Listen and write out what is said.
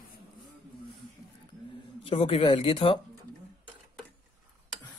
شوفوا كيفاه لقيتها.